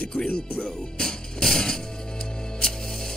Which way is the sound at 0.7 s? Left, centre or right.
Left.